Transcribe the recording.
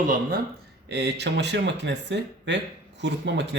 Alanına çamaşır makinesi ve kurutma makinesi.